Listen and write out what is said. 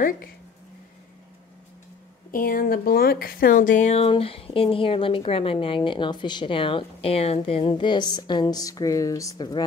And the block fell down in here. Let me grab my magnet and I'll fish it out. And then this unscrews the rest.